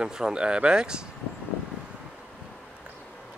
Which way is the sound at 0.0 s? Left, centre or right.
Centre.